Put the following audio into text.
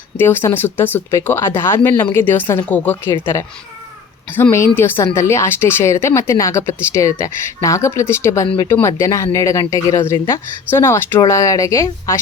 ದೇವಸ್ಥಾನ ಸುತ್ತ ಸುತ್ತಬೇಕು. ಅದಾದಮೇಲೆ ನಮಗೆ ದೇವಸ್ಥಾನಕ್ಕೆ ಹೋಗೋಕೆ ಹೇಳ್ತಾರೆ. ಸೊ ಮೇನ್ ದೇವಸ್ಥಾನದಲ್ಲಿ ಆಶ್ಲೇಷ ಇರುತ್ತೆ ಮತ್ತು ನಾಗಪ್ರತಿಷ್ಠೆ ಇರುತ್ತೆ. ನಾಗಪ್ರತಿಷ್ಠೆ ಬಂದುಬಿಟ್ಟು ಮಧ್ಯಾಹ್ನ 12 ಗಂಟೆಗೆ ಇರೋದ್ರಿಂದ, ಸೊ ನಾವು ಅಷ್ಟರೊಳಗಡೆಗೆ.